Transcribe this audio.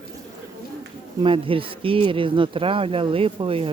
Мед гірський, різнотравля, липовий.